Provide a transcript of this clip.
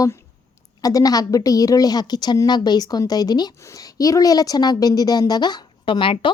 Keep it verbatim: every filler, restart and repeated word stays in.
ಅದನ್ನು ಹಾಕಿಬಿಟ್ಟು ಈರುಳ್ಳಿ ಹಾಕಿ ಚೆನ್ನಾಗಿ ಬೇಯಿಸ್ಕೊತಾ ಇದ್ದೀನಿ. ಈರುಳ್ಳಿ ಎಲ್ಲ ಚೆನ್ನಾಗಿ ಬೆಂದಿದೆ ಅಂದಾಗ ಟೊಮ್ಯಾಟೊ.